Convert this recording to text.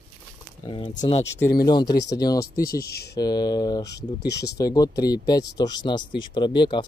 Цена 4 миллиона 390 тысяч, 2006 год, 3,5, 116 тысяч пробег.